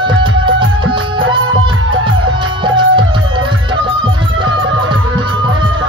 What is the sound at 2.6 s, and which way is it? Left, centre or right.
Music, centre.